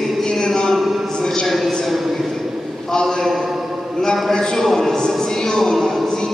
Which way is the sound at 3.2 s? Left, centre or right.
Centre.